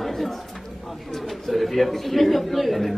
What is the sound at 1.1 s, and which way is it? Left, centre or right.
A man's voice, centre.